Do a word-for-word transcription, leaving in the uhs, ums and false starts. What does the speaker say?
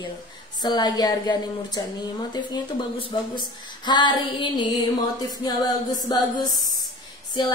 Selagi harga nih Murjani, motifnya itu bagus-bagus. Hari ini motifnya bagus-bagus. Silakan.